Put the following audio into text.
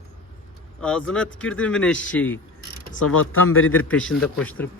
Ağzına tükürdüğümün eşeği. Sabahtan beridir peşinde koşturup.